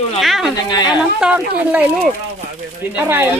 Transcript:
อ้าว เป็นยังไง อ่ะน้องตองกินเลยลูก อะไร